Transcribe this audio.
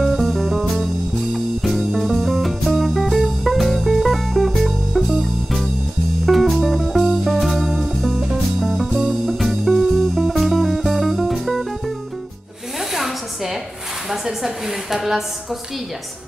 Lo primero que vamos a hacer va a ser salpimentar las costillas.